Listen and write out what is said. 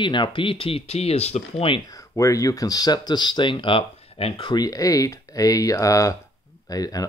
Now, PTT is the point where you can set this thing up and create a